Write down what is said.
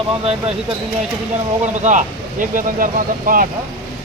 52, 60, 70, 85, 80, 95, 49, 1, 2, 3, 4, 5, 5.